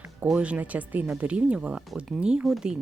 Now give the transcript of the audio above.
Кожна частина дорівнювала одній годині.